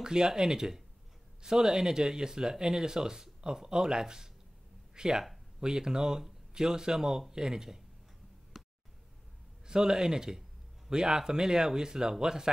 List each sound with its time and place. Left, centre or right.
0.0 s speech: centre
8.5 s a sound: centre
9.7 s speech: centre